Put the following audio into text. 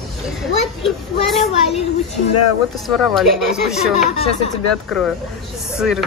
Вот и своровали сгущенку. Да, вот и своровали мою сгущенку. Сейчас я тебе открою. Сыр.